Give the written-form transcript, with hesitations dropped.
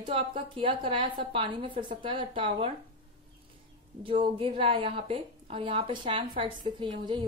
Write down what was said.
तो आपका किया कराया सब पानी में फिर सकता है। टावर जो गिर रहा है यहाँ पे, और यहाँ पे शैम फाइट्स दिख रही है मुझे।